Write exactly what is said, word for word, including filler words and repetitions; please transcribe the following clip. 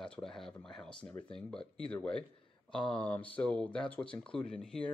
That's what I have in my house and everything, but either way. Um, so that's what's included in here.